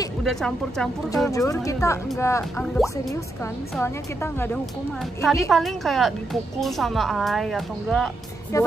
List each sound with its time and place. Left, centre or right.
0.2 s a woman's voice: centre